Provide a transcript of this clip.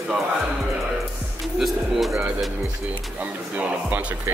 So, this the pool, guys, as you can see. I'm doing a bunch of